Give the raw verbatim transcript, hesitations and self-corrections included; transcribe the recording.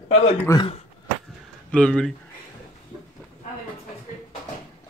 Hello, YouTube. Hello, everybody. I want some ice cream.